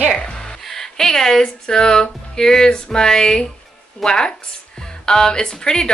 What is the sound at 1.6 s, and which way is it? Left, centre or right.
Speech, centre.